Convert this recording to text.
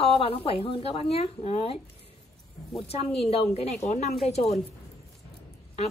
To và nó khỏe hơn các bác nhá. Đấy. 100.000 đồng, cái này có 5 cây chồn. À,